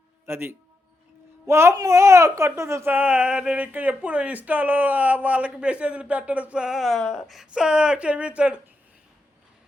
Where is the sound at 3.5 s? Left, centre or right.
Right.